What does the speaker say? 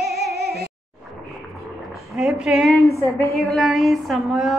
ହେ friends, ଏବେ ହେଇଗଲାଣି ସମୟ।